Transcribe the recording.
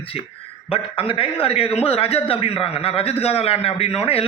But அங்கே time card கேட்கும்போது ரஜத் அப்படின்றாங்க. நான் ரஜத்துக்காக தான் விளையாடினேன் அப்படின்னோடனே.